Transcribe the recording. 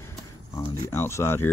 On the outside here.